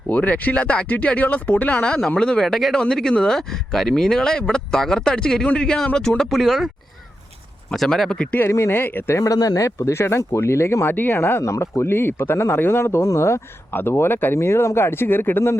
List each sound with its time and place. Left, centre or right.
0.1 s speech: left; by 2.5 s centre
2.5 s speech: centre
6.4 s speech: centre
7.7 s speech: centre
8.4 s speech: left
8.7 s speech: left
9.0 s speech: left
10.8 s speech: left
13.7 s speech: left
14.3 s speech: left